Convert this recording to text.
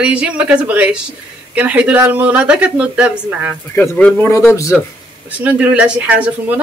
ريجيم ما كتبغيش، كنحيدوا لها المناضه كتنوض دابز معاه. كتبغي المناضه بزاف. شنو نديروا لها شي حاجة في المناضه؟